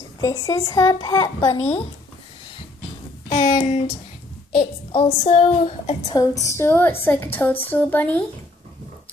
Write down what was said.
This is her pet bunny, and it's also a toadstool. It's like a toadstool bunny.